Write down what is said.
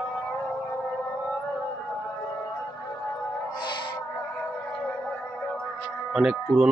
অনেক পুরনো।